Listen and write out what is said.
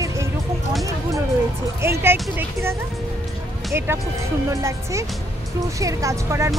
এইরকম অনেকগুলো রয়েছে। এইটা একটু দেখি দাদা, এটা খুব সুন্দর লাগছে, ক্রুশের কাজ করার।